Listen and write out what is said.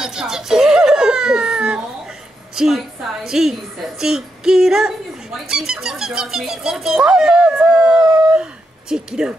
Cheek, cheek, cheek it up. Cheek it up.